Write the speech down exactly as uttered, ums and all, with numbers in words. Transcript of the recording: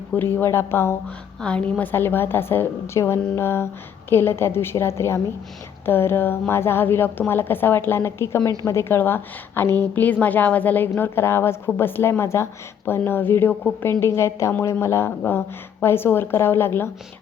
पुरी, वडापाव आणि मसालेभात असं जेवण केलं त्या दिवशी रात्री आम्ही. तर माझा हा व्लॉग तुम्हाला कसा वाटला नक्की कमेंटमध्ये कळवा आणि प्लीज माझ्या आवाजाला इग्नोर करा, आवाज खूप बसला आहे माझा, पण व्हिडिओ खूप पेंडिंग आहेत, त्यामुळे मला व्हॉइस ओव्हर करावं लागलं.